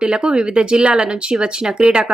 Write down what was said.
పోటీలకు వివిధ జిల్లాల నుంచి వచ్చిన.